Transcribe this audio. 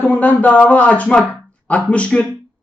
Bakımından dava açmak 60 gün.